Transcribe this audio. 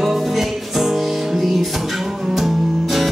Face before.